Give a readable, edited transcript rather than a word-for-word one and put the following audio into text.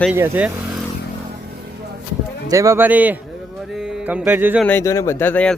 થઈ ગયા છે. જય બાબારી. કમ્પ્લીટ જોજો, નહીં તો બધા તૈયાર.